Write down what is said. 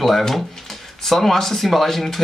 Levo. Só não acho essa embalagem muito